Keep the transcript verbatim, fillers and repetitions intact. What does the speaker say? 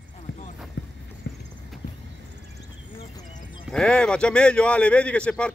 Eh, va già meglio Ale, vedi che se parte.